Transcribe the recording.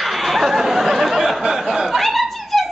Why don't you just